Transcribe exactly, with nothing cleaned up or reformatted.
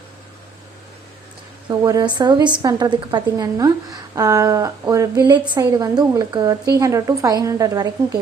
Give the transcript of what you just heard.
So ஒரு service பண்ணுறதுக்கு பார்த்திங்கன்னா ஒரு வில்லேஜ் சைடு வந்து உங்களுக்கு three hundred to five hundred வரைக்கும்.